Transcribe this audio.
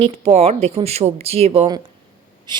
minute পর দেখুন সবজি এবং